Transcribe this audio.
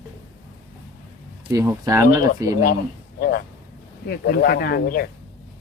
463แล้วก็41 เออ เรียกขึ้นกระดาน เลย